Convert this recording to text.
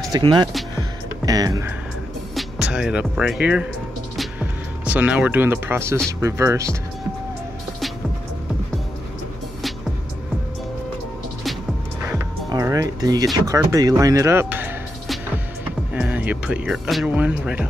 Plastic nut and tie it up right here. So now we're doing the process reversed. All right, then you get your carpet, you line it up, and you put your other one right